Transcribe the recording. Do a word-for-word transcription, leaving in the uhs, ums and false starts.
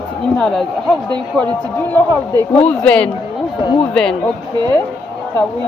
Intara. How they call it? Do you know how they call Woven. it? Woven. Woven. Okay. So we.